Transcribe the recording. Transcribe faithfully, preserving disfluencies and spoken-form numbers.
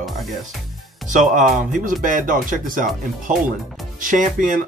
I guess. So um, he was a bad dog. Check this out. In Poland, champion.